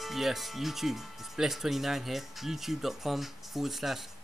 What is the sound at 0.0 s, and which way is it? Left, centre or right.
Speech, centre.